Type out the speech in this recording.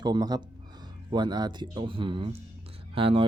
ชมนะครับ วันอาทิตย์ ฮานอย